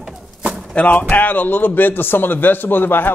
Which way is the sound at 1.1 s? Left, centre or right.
Left.